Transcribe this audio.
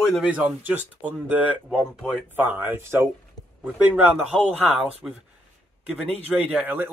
Boiler is on just under 1.5, so we've been round the whole house. We've given each radiator a little